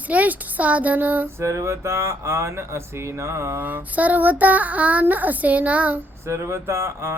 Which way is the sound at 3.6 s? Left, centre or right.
Right.